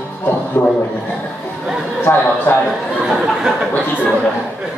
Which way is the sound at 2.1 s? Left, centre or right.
Left.